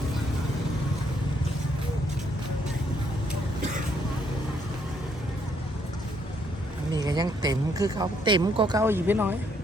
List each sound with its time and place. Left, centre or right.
6.9 s speech: centre